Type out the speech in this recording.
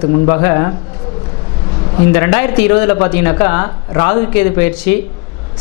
முன்பாக இந்த 2020 பார்த்தீங்கன்னாக்கா ராகு கேது பயிற்சி,